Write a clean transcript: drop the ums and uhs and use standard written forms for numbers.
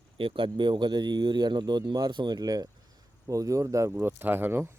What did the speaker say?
એકાદ બે વખત હજી યુરિયાનો ડોઝ મારશું એટલે બહુ જોરદાર ગ્રોથ થાય એનો.